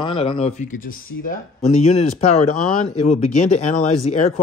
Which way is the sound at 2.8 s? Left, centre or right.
Left.